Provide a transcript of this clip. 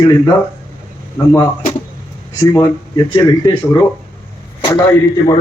ಗಳಿಂದ ನಮ್ಮ ಶ್ರೀಮಾನ್ ಎಚ್.ಎ. ವೆಂಕಟೇಶ್ ಅವರು ಅಣ್ಣ ಈ ರೀತಿ.